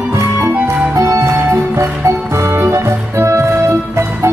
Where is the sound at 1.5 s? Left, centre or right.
Right.